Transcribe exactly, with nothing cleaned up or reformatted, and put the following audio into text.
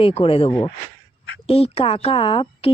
করে দেবো। এই কাকা।